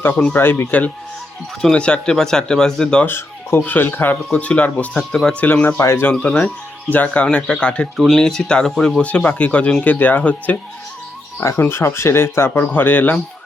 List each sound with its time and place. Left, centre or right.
0.0 s speech: left
1.7 s speech: centre
3.1 s speech: left
3.6 s speech: left
4.3 s speech: centre
4.9 s speech: centre
5.4 s speech: left
5.8 s speech: left
6.1 s speech: left
11.7 s speech: left